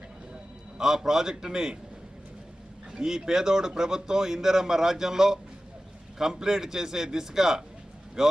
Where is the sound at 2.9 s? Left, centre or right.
Centre.